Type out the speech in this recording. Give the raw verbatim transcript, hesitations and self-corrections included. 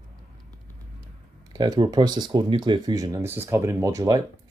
Okay, through a process called nuclear fusion, and this is covered in Module eight.